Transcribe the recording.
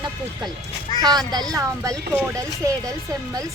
பூக்கள். காந்தல், ஆம்பல், கோடல், சேடல், செம்மல்,